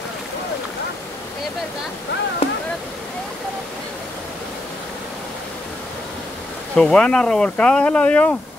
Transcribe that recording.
Es verdad. Su buena revolcada se la dio.